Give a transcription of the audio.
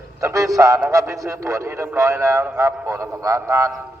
ท่านผู้โดยสารนะครับที่ซื้อตั๋วที่เรียบร้อยแล้วนะครับโปรดนำสัมภาระท่าน